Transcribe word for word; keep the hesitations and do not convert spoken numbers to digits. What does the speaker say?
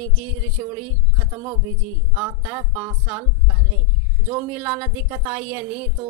की रसोली खत्म हो गई जी, आता है पाँच साल पहले। जो मिला ना दिक्कत आई है नहीं तो।